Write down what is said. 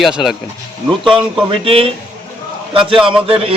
কি আশা রাখবেন? নূতন কমিটি কাছে আমাদের।